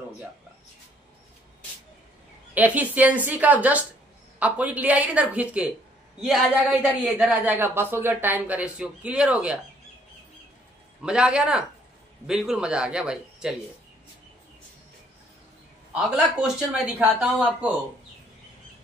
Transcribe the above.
हो गया आपका। एफिशिएंसी का जस्ट अपोजिट ले आइए इधर खींच के, ये आ जाएगा इधर, ये इधर आ जाएगा, बस हो गया टाइम का रेशियो। क्लियर हो गया, मजा आ गया ना? बिल्कुल मजा आ गया भाई। चलिए अगला क्वेश्चन मैं दिखाता हूं आपको।